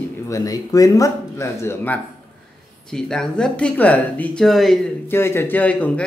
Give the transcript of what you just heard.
Vừa nãy quên mất là rửa mặt. Chị đang rất thích là đi chơi, chơi trò chơi cùng các.